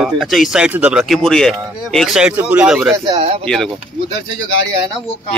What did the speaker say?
अच्छा, इस साइड से दब रखी पूरी है, एक साइड से पूरी दब रखी है। ये देखो उधर से जो गाड़ी है ना वो।